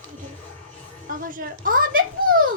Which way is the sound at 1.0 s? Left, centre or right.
Right.